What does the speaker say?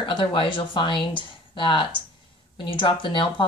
Otherwise, you'll find that when you drop the nail